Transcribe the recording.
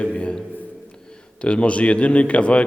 To jest może jedyny kawałek.